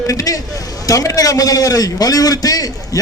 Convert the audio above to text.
வேண்டி தமிழக முதல்வரை வலியுறுத்தி.